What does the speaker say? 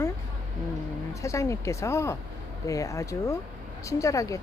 사장님께서 네, 아주 친절하게.